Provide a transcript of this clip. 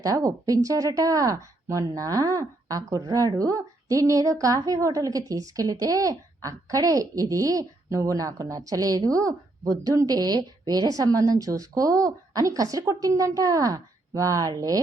ఒప్పించారట. మొన్న ఆ కుర్రాడు దీన్ని ఏదో కాఫీ హోటల్కి తీసుకెళితే అక్కడే ఇది నువ్వు నాకు నచ్చలేదు, బుద్ధుంటే వేరే సంబంధం చూసుకో అని కసిరి కొట్టిందంట. వాళ్ళే.